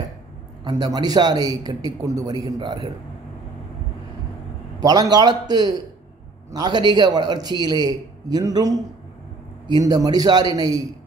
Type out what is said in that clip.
அந்த மடிசாரை கட்டிக்கொண்டு வருகின்றார்கள். பழங்காலத்து நாகரிக வளர்ச்சியிலே இன்றும் இந்த மடிசாரினை